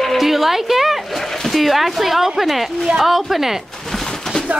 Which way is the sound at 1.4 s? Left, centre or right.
Centre.